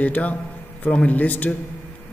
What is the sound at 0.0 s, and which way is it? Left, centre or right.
A man's voice, left.